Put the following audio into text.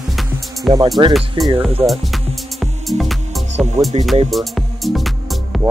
Now my greatest fear is that some would-be neighbor